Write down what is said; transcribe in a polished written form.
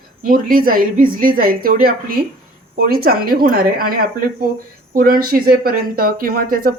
मुरली जाईल, भिजली जाईल, तेवढी आपली पोळी चांगली होणार आहे. आणि आपले पुरण शिजेपर्यंत किंवा त्याचं.